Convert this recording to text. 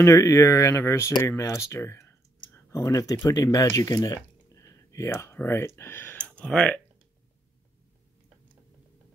100-year anniversary master. I wonder if they put any magic in it. Yeah, right. All right.